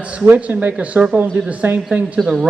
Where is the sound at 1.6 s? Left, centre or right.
Right.